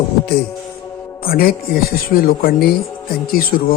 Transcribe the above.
होते. अनेक यशस्वी लोकांनी त्यांची सुरुवात.